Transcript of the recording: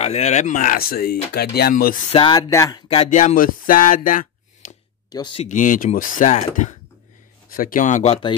Galera, é massa aí. Cadê a moçada? Cadê a moçada? Que é o seguinte, moçada. Isso aqui é uma Guataíba.